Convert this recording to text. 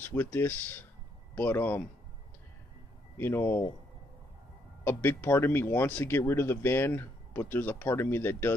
With this, but you know, a big part of me wants to get rid of the van, but there's a part of me that